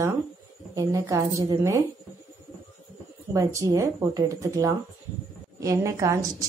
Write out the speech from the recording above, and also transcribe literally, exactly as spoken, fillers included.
எண்ணெய் காஞ்சதுமே பஜ்ஜியை போட்டு எடுத்துக்கலாம். எண்ணெய் காஞ்சிச்சு.